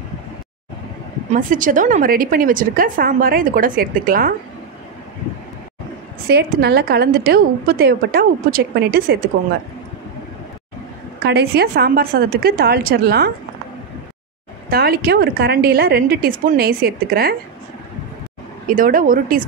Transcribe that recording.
மசிச்சதும் நம்ம ரெடி பண்ணி வச்சுருக்க சாம்பாரை இது கூட சேர்த்துக்கலாம். சேர்த்து நல்லா கலந்துட்டு உப்பு தேவைப்பட்டால் உப்பு செக் பண்ணிவிட்டு சேர்த்துக்கோங்க. கடைசியாக சாம்பார் சாதத்துக்கு தாளிச்சிடலாம். தாளிக்க ஒரு கரண்டியில் 2 டீஸ்பூன் நெய் சேர்த்துக்கிறேன். இதோட 1 டீஸ்பூன்.